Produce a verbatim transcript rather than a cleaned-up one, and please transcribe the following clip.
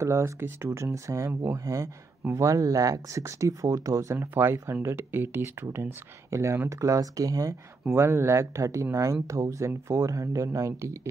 Class के students हैं वो हैं one lakh sixty four thousand five hundred eighty students. Eleventh class के हैं one lakh thirty nine thousand four hundred ninety.